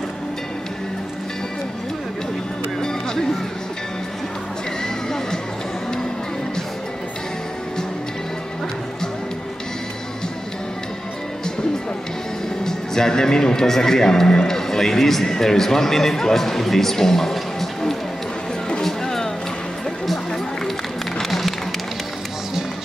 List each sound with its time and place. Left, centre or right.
2.8 s music: centre
4.8 s music: centre
12.6 s speech: centre
18.9 s music: centre
21.2 s music: centre